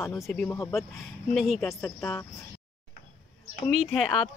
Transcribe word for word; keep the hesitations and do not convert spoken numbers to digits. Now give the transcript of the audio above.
से भी मोहब्बत नहीं कर सकता। उम्मीद है आप।